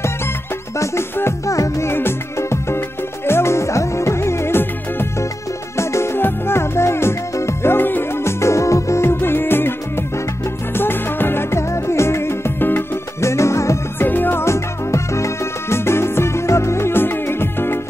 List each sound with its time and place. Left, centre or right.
1.4 s music: left
1.9 s music: left
5.8 s music: left
9.1 s music: left
13.2 s music: left
13.9 s music: left
14.4 s salsa music: left